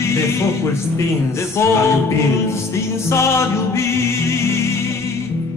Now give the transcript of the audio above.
De focul stins, de focul stins al iubirii.